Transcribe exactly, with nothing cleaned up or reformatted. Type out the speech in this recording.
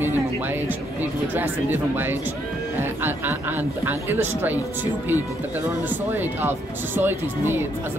Minimum wage, need to address the living wage, uh, and, and, and illustrate to people that they're on the side of society's needs as